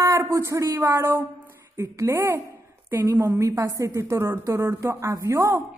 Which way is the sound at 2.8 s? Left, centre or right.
Right.